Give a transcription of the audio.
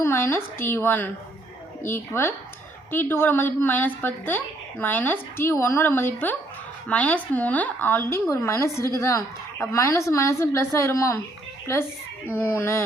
Minus T1 equal D டூவோட மதிப்பு -10 minus D ஒன்னோட மதிப்பு -3. ஆல்ரெடி இங்கே ஒரு மைனஸ் இருக்குதா? அப்போ மைனஸும் மைனஸும் ப்ளஸ் ஆயிருமா? ப்ளஸ் 3.